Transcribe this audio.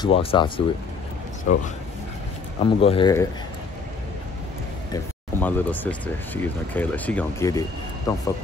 She walks out to it. So I'm gonna go ahead and f with my little sister. She is Michaela. She gonna get it. Don't fuck.